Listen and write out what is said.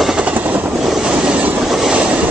(no speech)